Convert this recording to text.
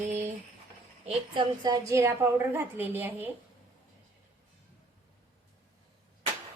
1 चमचा जिरा पावडर घातलेली आहे.